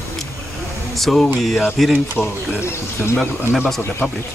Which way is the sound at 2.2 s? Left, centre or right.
Left.